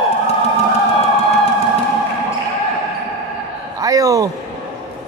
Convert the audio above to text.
Ayo.